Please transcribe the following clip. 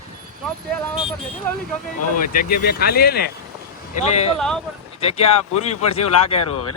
Cup બે લાવવા પડશે ને લવલી, ગમે એ. ઓ, જગ્યા બે ખાલી હે ને, એટલે કપ તો લાવવા પડશે. જગ્યા પૂરવી પડશે એવું લાગે હારું હવે.